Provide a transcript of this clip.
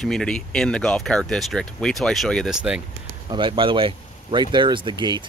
Community in the golf cart district. Wait till I show you this thing. All right, by the way, right there is the gate.